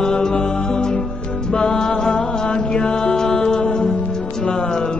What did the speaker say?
Bahagia selalu.